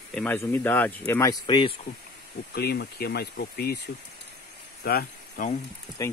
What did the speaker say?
Tem mais umidade, é mais fresco, o clima aqui é mais propício, tá? Então tem.